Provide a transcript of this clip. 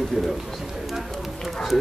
Sì.